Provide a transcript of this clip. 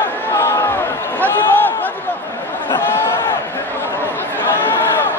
가지마, 가지마.